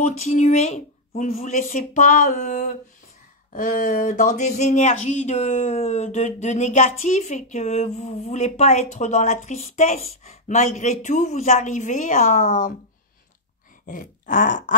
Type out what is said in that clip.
Continuez, vous ne vous laissez pas dans des énergies de négatif et que vous ne voulez pas être dans la tristesse. Malgré tout, vous arrivez à